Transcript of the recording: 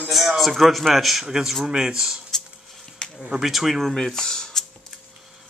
It's a grudge match against roommates. Or between roommates.